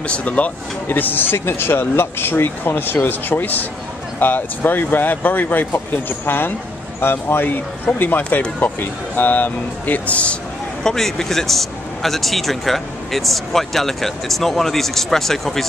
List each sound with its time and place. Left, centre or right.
0.0 s speech: left
0.8 s speech: left
10.8 s a man's voice: centre